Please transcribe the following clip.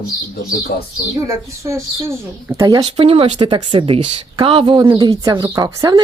До бика стой. Юля, ти що, я ж сижу? Та я ж розумію, що ти так сидиш. Каву, ну дивіться, в руках. Все в